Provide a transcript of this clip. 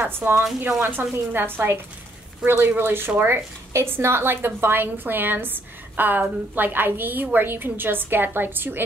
That's long. You don't want something that's like really, really short. It's not like the vine plants like ivy where you can just get like 2